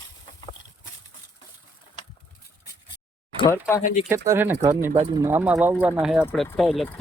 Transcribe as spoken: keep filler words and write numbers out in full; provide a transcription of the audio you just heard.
ઘર પાસે જે ખેતર છે ને, ઘરની બાજુમાં, આમાં વાવવાના છે આપણે તલ.